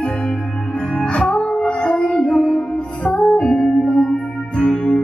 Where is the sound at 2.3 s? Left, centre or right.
Centre.